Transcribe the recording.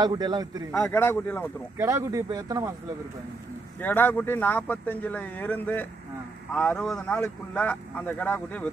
குட்டி எல்லாம் வித்துருவீங்க? கிடா குட்டியெல்லாம் வித்துருவோம். கிடா குட்டி இப்போ எத்தனை மாசத்துல விற்பாங்க? கிடா குட்டி 45ல இருந்து 60 நாளுக்குள்ள அந்த கிடா குட்டியை.